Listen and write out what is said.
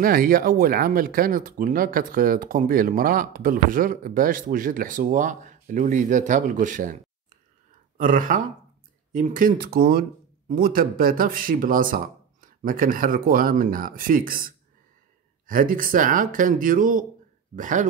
هي أول عمل كانت قلنا كتقوم به المرأة قبل الفجر باش توجد الحسوة لوليداتها بالقرشان. الرحى يمكن تكون مثبتة في شي بلاصة ما كنحركوها منها fixe. هذيك الساعة كنديرو بحال.